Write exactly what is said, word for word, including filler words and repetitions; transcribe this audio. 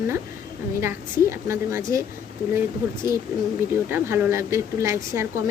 না, আমি রাখছি, আপনাদের মাঝে তুলে ধরছি ভিডিওটা। ভালো লাগলে একটু like, share, comment.